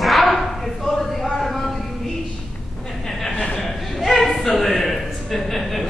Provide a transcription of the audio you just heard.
Out? As gold as the art of Montague Beach. Excellent!